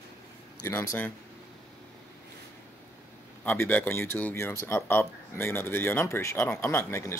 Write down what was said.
You know what I'm saying? I'll be back on YouTube, you know what I'm saying? I'll make another video, and I'm pretty sure I'm not making this.